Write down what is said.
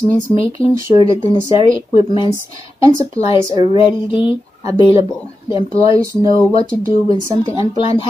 Means making sure that the necessary equipments and supplies are readily available. The employees know what to do when something unplanned.